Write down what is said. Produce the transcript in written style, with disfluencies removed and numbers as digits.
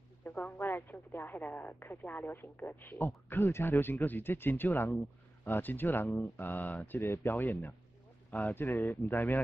就讲我来唱一条彼个客家流行歌曲。哦，客家流行歌曲，这真少人啊，真少人啊，这个表演呢。啊，这个毋知欲。